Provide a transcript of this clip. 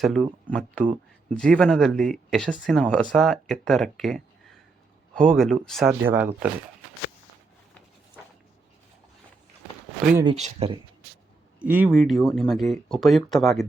ಮತ್ತು ಜೀವನದಲ್ಲಿ ಯಶಸ್ಸಿನ ಹೊಸ ಎತ್ತರಕ್ಕೆ ಹೋಗಲು ಸಾಧ್ಯವಾಗುತ್ತದೆ. ಪ್ರಿಯ ವೀಕ್ಷಕರೇ, ಈ ವಿಡಿಯೋ ನಿಮಗೆ ಉಪಯುಕ್ತವಾಗಿದ್ದರೆ.